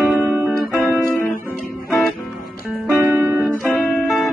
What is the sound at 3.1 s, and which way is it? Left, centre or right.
Music, right.